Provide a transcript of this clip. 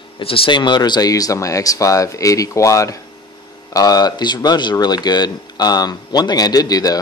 It's the same motors I used on my X580 quad. These motors are really good. One thing I did do though.